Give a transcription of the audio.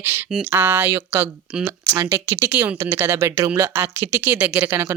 ఆ యొక్క అంటే కిటికీ ఉంటుంది కదా బెడ్రూమ్లో, ఆ కిటికీ దగ్గర కనుక.